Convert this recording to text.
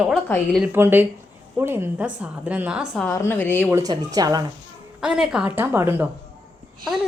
ഓളെ കയ്യിലിരിപ്പുണ്ട്. ഓളെന്താ സാധനം? ആ സാറിനെ വരെ ഓള് ചതിച്ച ആളാണ്. അങ്ങനെ കാട്ടാൻ പാടുണ്ടോ? അങ്ങനെ.